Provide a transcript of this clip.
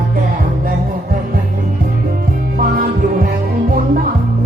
แก้มแดง บ้านอยู่แห่งหนใด